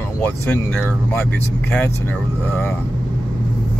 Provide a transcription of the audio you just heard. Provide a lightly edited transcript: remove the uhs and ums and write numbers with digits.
What's in there. There might be some cats in there.